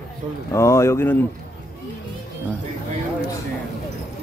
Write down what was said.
여기는.